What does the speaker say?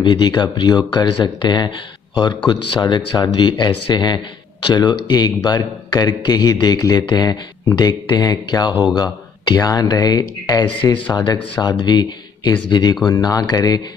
विधि का प्रयोग कर सकते हैं और कुछ साधक साध्वी ऐसे हैं, चलो एक बार करके ही देख लेते हैं, देखते हैं क्या होगा। ध्यान रहे, ऐसे साधक साध्वी इस विधि को ना करें।